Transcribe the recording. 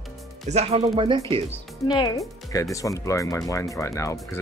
Is that how long my neck is? No. Okay, this one's blowing my mind right now because